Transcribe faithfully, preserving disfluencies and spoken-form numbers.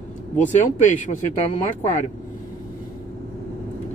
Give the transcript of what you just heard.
Você é um peixe, você está num aquário.